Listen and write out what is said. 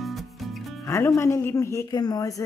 Hallo meine lieben Häkelmäuse,